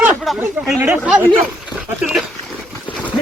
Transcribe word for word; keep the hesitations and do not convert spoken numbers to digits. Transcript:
ಕೈ ನಡೆ. ಹತ್ತು.